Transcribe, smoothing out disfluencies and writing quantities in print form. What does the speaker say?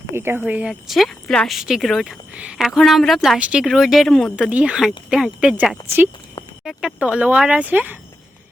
এটা হয়ে যাচ্ছে প্লাস্টিক রোড। এখন আমরা প্লাস্টিক রোডের মধ্য দিয়ে হাঁটতে হাঁটতে যাচ্ছি। একটা তলোয়ার আছে।